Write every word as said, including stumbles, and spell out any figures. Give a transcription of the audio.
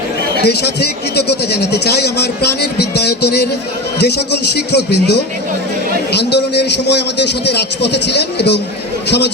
এর সাথে কৃতজ্ঞতা জানাতে চাই আমার প্রাণের বিদ্যায়তনের যে সকল শিক্ষকবৃন্দ আন্দোলনের সময় আমাদের সাথে রাজপথে ছিলেন এবং সমাজ।